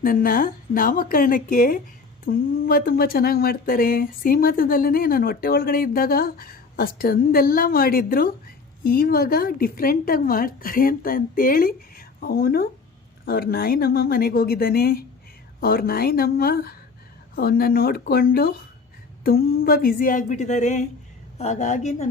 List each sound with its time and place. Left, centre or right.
0.0 s speech: left